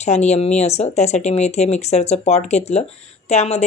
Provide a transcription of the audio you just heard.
छान यम्मी असं. त्यासाठी मी इथे मिक्सरचं पॉट घेतलं, त्यामध्ये.